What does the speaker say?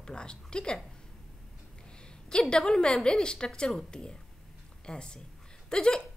ठीक है। ये double membrane structure होती है ऐसे। तो जो